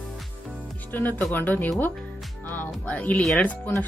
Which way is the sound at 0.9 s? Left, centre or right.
Left.